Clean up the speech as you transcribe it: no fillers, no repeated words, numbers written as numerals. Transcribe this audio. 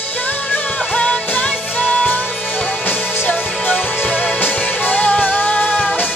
又如何再搜索，相拥着你我？